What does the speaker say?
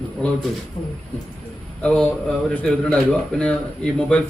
ഉളവിട്ട് വരും. അപ്പോൾ 1,72,000 രൂപ. പിന്നെ ഈ മൊബൈൽ.